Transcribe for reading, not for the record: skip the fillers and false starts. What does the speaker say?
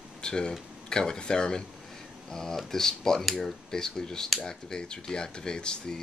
To kind of like a theremin. This button here basically just activates or deactivates the